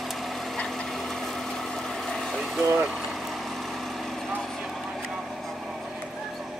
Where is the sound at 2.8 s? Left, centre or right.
Centre.